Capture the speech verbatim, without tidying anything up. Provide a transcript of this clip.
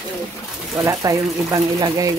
Wala tayong ibang ilagay.